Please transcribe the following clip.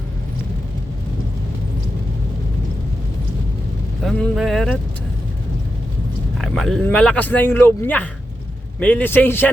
Ay, malakas na yung loob niya. May lisensya.